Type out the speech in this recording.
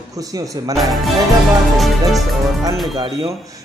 खुशियों से मनाएं। फैजाबाद एक्सप्रेस और अन्य गाड़ियों।